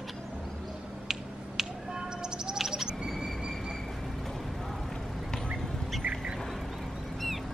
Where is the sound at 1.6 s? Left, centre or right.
Centre.